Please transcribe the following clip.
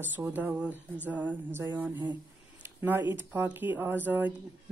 सौदा व ज़ियान है। ना इत्तफ़ाक़ी आज़ाद।